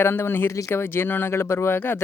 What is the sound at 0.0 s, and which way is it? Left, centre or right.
Speech, left.